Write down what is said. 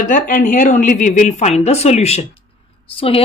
And here only we will find the solution. So here